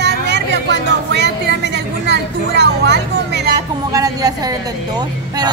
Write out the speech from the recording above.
Da nervio cuando voy a tirarme de alguna altura o algo, me da como ganas de hacer el del 2. Pero